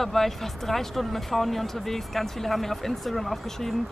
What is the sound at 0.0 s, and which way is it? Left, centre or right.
Speech, centre.